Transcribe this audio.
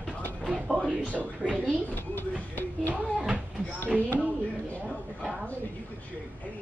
Oh, you're so pretty. Yeah. See? Yeah, the dolly.